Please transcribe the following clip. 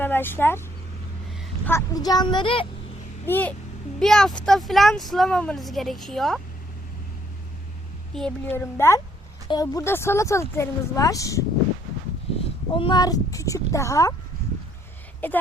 Arkadaşlar. Patlıcanları bir hafta falan sulamamanız gerekiyor diyebiliyorum ben. Burada salatalıklarımız var. Onlar küçük daha. Evet.